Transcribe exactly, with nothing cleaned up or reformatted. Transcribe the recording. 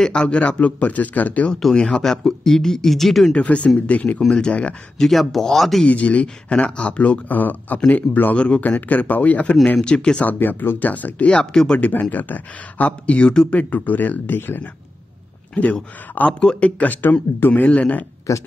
अगर आप लोग परचेस करते हो तो यहाँ पे आपको E D easy to interface देखने को मिल जाएगा, जो कि आप बहुत ही इजीली है ना आप लोग अपने ब्लॉगर को कनेक्ट कर पाओ या फिर नेमचीप के साथ भी आप लोग जा सकते हो। ये आपके ऊपर डिपेंड करता है। आप यूट्यूब पे ट्यूटोरियल देख लेना। देखो आपको एक कस्टम डोमेन लेना है। कस्टम।